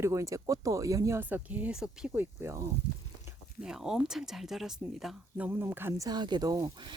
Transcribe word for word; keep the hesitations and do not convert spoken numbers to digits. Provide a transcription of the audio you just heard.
그리고 이제 꽃도 연이어서 계속 피고 있고요. 네, 엄청 잘 자랐습니다. 너무너무 감사하게도.